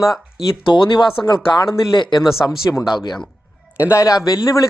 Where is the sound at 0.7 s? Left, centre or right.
Left.